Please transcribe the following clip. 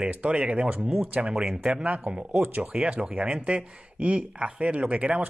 Store, ya que tenemos mucha memoria interna, como 8 GB lógicamente, y hacer lo que queramos.